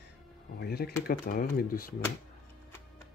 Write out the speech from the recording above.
On va y aller avec les cutters, mais doucement.